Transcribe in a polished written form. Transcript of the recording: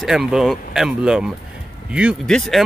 Emblem. This